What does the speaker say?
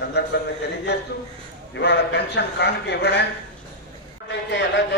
సందర్భంగా తెలియజేస్తూ ఇవాళ పెన్షన్ కానుక ఇవ్వడానికి అయితే ఎలా.